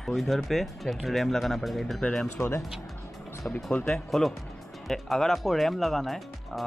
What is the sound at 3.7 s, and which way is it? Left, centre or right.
Speech, centre.